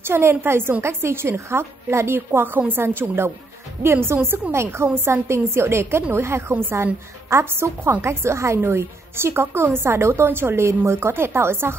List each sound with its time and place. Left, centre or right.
0.0 s a woman's voice: right
8.5 s a woman's voice: right